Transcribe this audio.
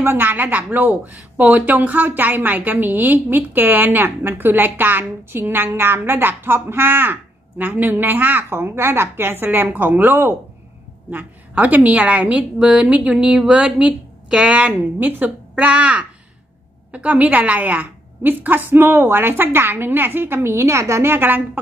ว่างานระดับโลก โปรดจงเข้าใจใหม่กะหมีมิสแกรนด์เนี่ยมันคือรายการชิงนางงามระดับ top 5นะ1 ใน 5ของระดับแกรนด์สแลมของโลก นะเขาจะมีอะไรมิสเวิลด์มิสยูนิเวิร์สมิสแกรนด์มิสซุปรา แล้วก็มิสอะไรอ่ะมิสคอสโมอะไรสักอย่างหนึ่งเนี่ยที่กะหมีเนี่ยตอนนี้กำลัง